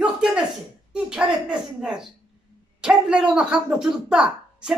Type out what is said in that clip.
Yok demesin, inkar etmesinler. Kendileri o makamda oturup da sen